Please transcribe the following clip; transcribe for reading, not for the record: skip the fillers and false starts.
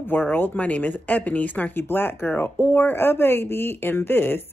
World. My name is Ebony, Snarky Black Girl, or a baby, and this